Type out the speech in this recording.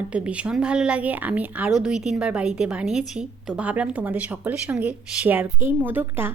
তো ভীষণ ভালো লাগে। আমি আরও 2-3 বার বাড়িতে বানিয়েছি, তো ভাবলাম তোমাদের সকলের সঙ্গে শেয়ার। এই মোদকটা।